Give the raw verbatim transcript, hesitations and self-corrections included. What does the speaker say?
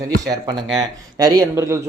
செஞ்சு ஷேர் பண்ணுங்கள். நிறைய நண்பர்கள்.